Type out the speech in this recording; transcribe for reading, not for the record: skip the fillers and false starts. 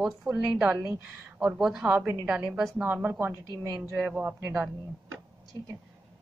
बहुत फुल नहीं डालनी और बहुत हाफ भी नहीं डालनी, बस नॉर्मल क्वांटिटी में जो है वो आपने डालनी है, ठीक है।